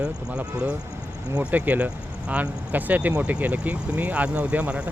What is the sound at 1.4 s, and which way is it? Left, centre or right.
Speech, right.